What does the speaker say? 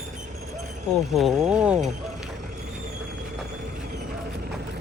โอ้โห